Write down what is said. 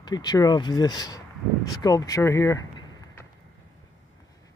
Picture of this sculpture here.